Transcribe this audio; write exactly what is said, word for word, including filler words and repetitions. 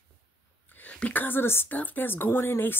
Because of the stuff that's going in their